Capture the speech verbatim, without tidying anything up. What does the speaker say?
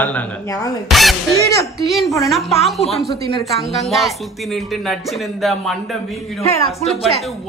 நாங்க வீடு க்ளீன் பண்ணுனா பாம்பு சுத்தின்னு இருக்காங்க. அங்கங்க சுத்தி நின்று நச்சு நின்ற மண்டை வீங்கிடும். நான் குளிச்சேன். கஷ்டப்பட்டு.